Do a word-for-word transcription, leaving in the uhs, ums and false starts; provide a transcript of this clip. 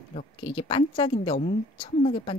이렇게 이게 반짝인데 엄청나게 반짝.